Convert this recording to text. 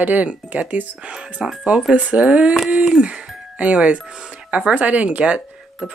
I didn't get these. It's not focusing. Anyways, at first I didn't get the